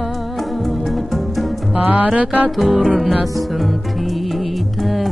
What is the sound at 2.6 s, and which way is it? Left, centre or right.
Music, centre.